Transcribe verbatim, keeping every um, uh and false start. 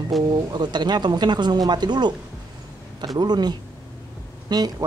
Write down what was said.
Routernya atau mungkin harus nunggu mati dulu. Ntar dulu nih. Ini.